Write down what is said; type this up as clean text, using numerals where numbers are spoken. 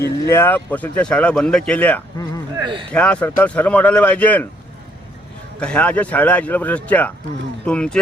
जिल्हा परिषदच्या शाळा बंद केल्या, ह्या सरकार शरम वाटायला पाहिजे का ह्या ज्या शाळा आहे जिल्हा परिषदच्या तुमचे.